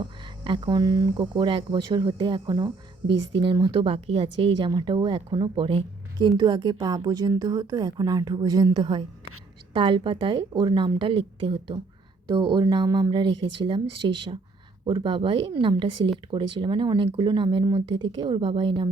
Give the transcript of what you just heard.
এখন কোকোর 1 বছর হতে এখনও 20 দিনের মতো বাকি আছে। এই জামাটাও এখনও পরে, কিন্তু আগে পা পর্যন্ত হতো, এখন হাঁটু পর্যন্ত হয়। তাল পাতায় ওর নামটা লিখতে হতো, তো ওর নাম আমরা রেখেছিলাম শ্রীষা। ওর বাবাই নামটা সিলেক্ট করেছিল, মানে অনেকগুলো নামের মধ্যে থেকে ওর বাবা এই নাম।